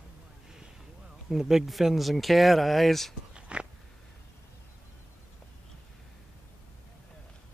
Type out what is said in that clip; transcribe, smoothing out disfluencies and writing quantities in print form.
And the big fins and cat eyes.